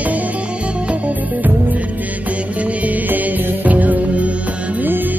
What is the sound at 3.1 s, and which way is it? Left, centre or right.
Music, right.